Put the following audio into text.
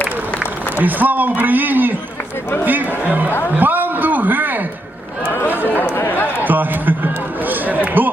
І слава Україні! І банду геть! Так. Ну,